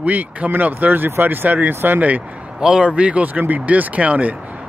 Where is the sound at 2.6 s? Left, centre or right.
Centre.